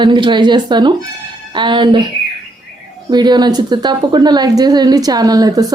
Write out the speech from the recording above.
Try చేస్తాను. And video నచ్చితే తప్పకుండా లైక్ చేసేయండి, ఛానల్ అయితే.